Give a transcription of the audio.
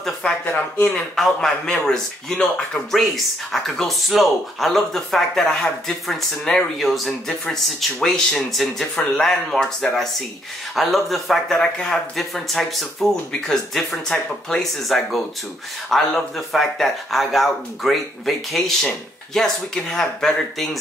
The fact that I'm in and out my mirrors. You know, I could race, I could go slow. I love the fact that I have different scenarios and different situations and different landmarks that I see. I love the fact that I can have different types of food because different type of places I go to. I love the fact that I got great vacation. Yes, we can have better things.